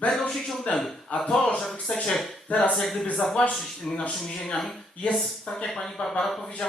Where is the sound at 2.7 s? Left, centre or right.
Centre.